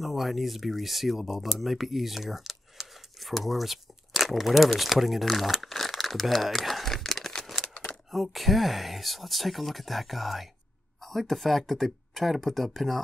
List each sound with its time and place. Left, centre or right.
0.0 s speech: centre
7.6 s a sound: left
8.1 s speech: centre